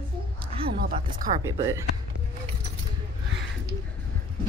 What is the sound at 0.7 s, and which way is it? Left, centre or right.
Speech, right.